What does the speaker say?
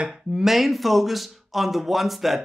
Main focus on the ones that